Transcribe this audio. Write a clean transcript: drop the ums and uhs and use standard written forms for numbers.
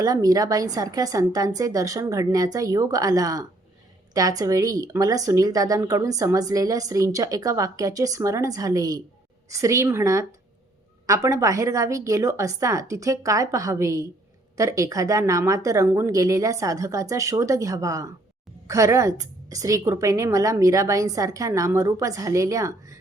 मला मीराबाईंसारख्या संतांचे दर्शन घडण्याचा योग आला. त्याचवेळी मला सुनीलदादांकडून समजलेल्या श्रींच्या एका वाक्याचे स्मरण झाले. श्री म्हणत, आपण बाहेरगावी गेलो असता तिथे काय पाहावे, तर एखाद्या नामात रंगून गेलेल्या साधकाचा शोध घ्यावा. खरंच श्रीकृपेने मला मीराबाईंसारख्या नामरूप झालेल्या.